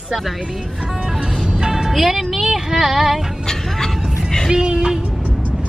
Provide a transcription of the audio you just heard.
Anxiety. Getting me high.